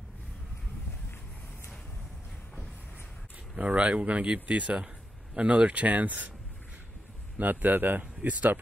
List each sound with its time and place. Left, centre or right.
3.5 s speech: right
7.3 s speech: right